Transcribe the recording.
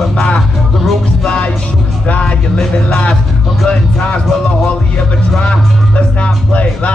Am I? The rumors fly, you shooters die, you're living lives. I'm cutting ties, well I hardly ever try. Let's not play.